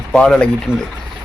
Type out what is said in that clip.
പാടിളകിയിട്ടുണ്ട്.